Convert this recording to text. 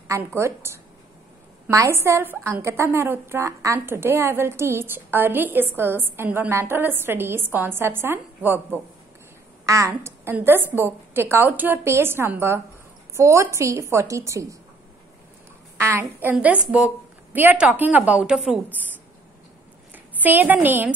And good. Myself Ankita Mehrotra, and today I will teach Early Skills Environmental Studies Concepts and Workbook. And in this book, take out your page number 4343. And in this book, we are talking about the fruits. Say the names.